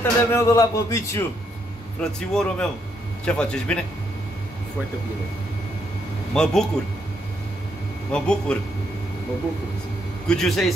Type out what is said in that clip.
Fratele meu de la Bobiciu, frățiorul meu, ce faci, ești bine? Foarte bine. Mă bucur. Mă bucur. Mă bucur. Could you say